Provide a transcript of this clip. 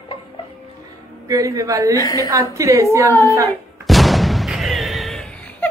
Girl, if you ever lick me out today, see I'm.